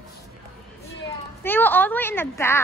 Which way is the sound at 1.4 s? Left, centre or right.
Centre.